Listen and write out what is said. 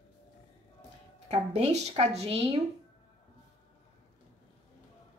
Fica bem esticadinho.